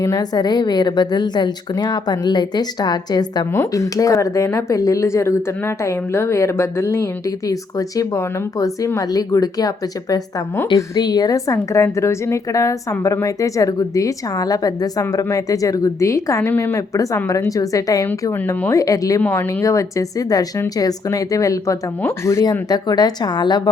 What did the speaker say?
అయినా సరే వీరభద్రులు తలుచుకుని ఆ పనులు అయితే స్టార్ట్ చేస్తాము. ఇంట్లో ఎవరిదైనా పెళ్లిళ్ళు జరుగుతున్న టైంలో వీరభద్రుల్ని ఇంటికి తీసుకొచ్చి బోనం పోసి మళ్ళీ గుడికి అప్పచెప్పేస్తాము. ఎవ్రీ ఇయర్ సంక్రాంతి రోజున ఇక్కడ సంబరం అయితే జరుగుద్ది. చాలా పెద్ద సంబరం అయితే జరుగుద్ది. కానీ మేము ఎప్పుడు సంబరం చూసే టైంకి ఉండము. ఎర్లీ మార్నింగ్ వచ్చేసి దర్శనం చేసుకుని అయితే వెళ్ళిపోతాము. గుడి అంతా కూడా చాలా.